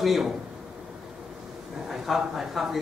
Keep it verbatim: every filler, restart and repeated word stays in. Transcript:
New. I have, I have.